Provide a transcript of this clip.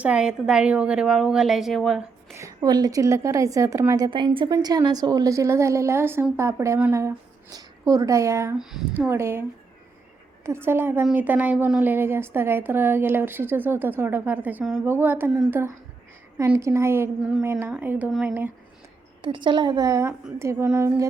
आहे तर डाळी वगैरे वाळू घालायचे, वल्ल चिल्लं करायचं. तर माझ्या ताईंचं पण छान असं ओलं चिल्लं झालेलं असं, पापड्या म्हणा, कुरडया, वडे. तर चला आता मी तर नाही बनवलेले जास्त काय, तर गेल्या वर्षीचंच होतं थोडंफार, त्याच्यामुळे बघू आता नंतर आणखीन आहे 1-2 महिना, 1-2 महिने. तर चला आता ते बनवून घेत.